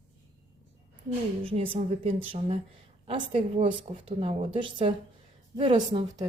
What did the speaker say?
No i już nie są wypiętrzone, a z tych włosków tu na łodyżce wyrosną wtedy.